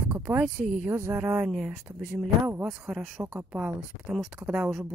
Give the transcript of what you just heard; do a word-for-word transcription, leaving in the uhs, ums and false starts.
Копайте ее заранее, чтобы земля у вас хорошо копалась, потому что когда уже